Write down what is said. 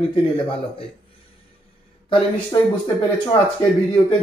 নিলে ভালো হয়। তাহলে নিশ্চয়ই বুঝতে পেরেছো আজকের ভিডিওতে।